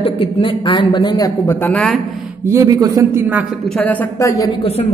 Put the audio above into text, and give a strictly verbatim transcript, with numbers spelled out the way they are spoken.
तो कितने आयन बनेंगे आपको बताना है। ये भी क्वेश्चन तीन मार्क्स से पूछा जा सकता है, ये भी क्वेश्चन।